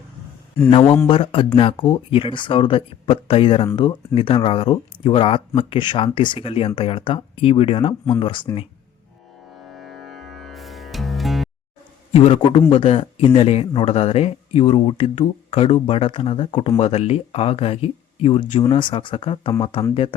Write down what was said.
November 14, 2025ರಂದು ನಿಧನರಾದರು. ಇವರ ಆತ್ಮಕ್ಕೆ ಶಾಂತಿ ಸಿಗಲಿ ಅಂತ ಹೇಳ್ತಾ ಈ ವಿಡಿಯೋನ ಮುಂದುವರಿಸ್ತೀನಿ. ಇವರ ಕುಟುಂಬದ ಹಿನ್ನೆಲೆ ನೋಡೋದಾದರೆ, ಇವರು ಹುಟ್ಟಿದ್ದು ಕಡು ಬಡತನದ ಕುಟುಂಬದಲ್ಲಿ. ಹಾಗಾಗಿ ಇವ್ರ ಜೀವನ ಸಾಗ್ಸಕ ತಮ್ಮ ತಂದೆ.